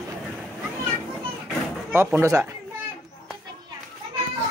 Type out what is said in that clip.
Oh, pundo sa.